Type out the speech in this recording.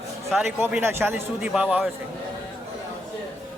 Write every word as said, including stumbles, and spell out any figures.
સારી કોબીના ચાલીસ સુધી ભાવ આવે છે.